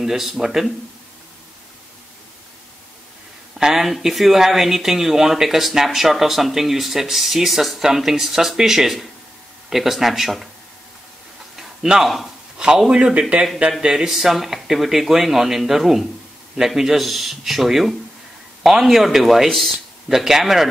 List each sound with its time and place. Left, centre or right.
0.0 s speech: centre
3.5 s speech: centre
11.5 s a sound: centre
12.5 s speech: centre
13.7 s speech: centre